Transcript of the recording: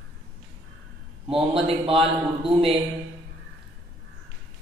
मोहम्मद इकबाल उर्दू में।